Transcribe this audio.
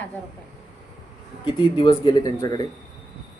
हजार रुपये. किती दिवस गेले त्यांच्याकडे?